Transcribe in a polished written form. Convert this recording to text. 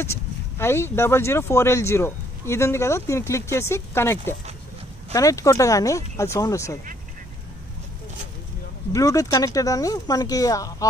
SHI004L0 ఇది ఉంది కదా, దీన్ని క్లిక్ చేసి కనెక్ట్ కొట్టగానే అది సౌండ్ వస్తుంది. బ్లూటూత్ కనెక్టెడ్ అని మనకి.